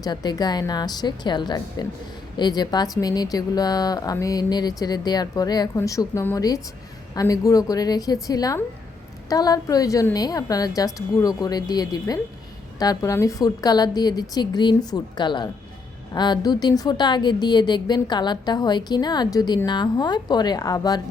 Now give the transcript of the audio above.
যাতে গায়ে না আসে, খেয়াল রাখবেন। এই যে 5 মিনিট এগুলো আমি নেড়ে চেড়ে দেওয়ার পরে এখন শুকনো মরিচ আমি গুঁড়ো করে রেখেছিলাম, টালার প্রয়োজন নেই, আপনারা জাস্ট গুঁড়ো করে দিয়ে দিবেন। তারপর আমি ফুড কালার দিয়ে দিচ্ছি, green food colour. 2-3 ফোঁটা আগে দিয়ে দেখবেন কালারটা হয় কি না, আর যদি না হয় পরে আবার।